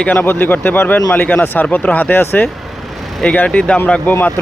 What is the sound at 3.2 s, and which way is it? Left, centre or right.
Speech, centre.